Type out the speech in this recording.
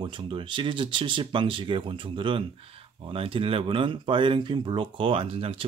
권총들, 시리즈 70 방식의 권총들은 1911은 파이링 핀 블로커 안전장치.